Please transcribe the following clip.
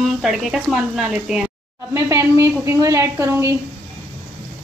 हम तड़के का सामान बना लेते हैं। अब मैं पैन में cooking oil add करूँगी।